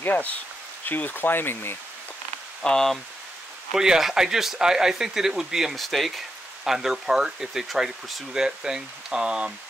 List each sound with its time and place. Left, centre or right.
0.0 s speech: left
2.6 s speech: centre
3.7 s speech: centre